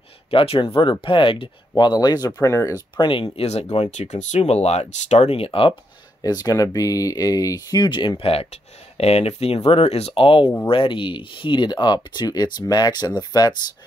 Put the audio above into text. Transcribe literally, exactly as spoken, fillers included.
got your inverter pegged while the laser printer is printing isn't going to consume a lot. Starting it up is gonna be a huge impact. And if the inverter is already heated up to its max and the F E Ts